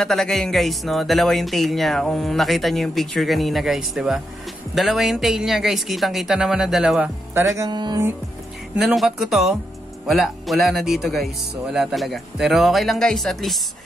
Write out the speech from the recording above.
Talaga yun guys, no? Dalawa yung tail niya. Kung nakita niyo yung picture kanina guys, 'di ba? Dalawa yung tail niya guys, kitang-kita naman na dalawa. Talagang nalungkat ko to. Wala na dito guys. So wala talaga. Pero okay lang guys, at least.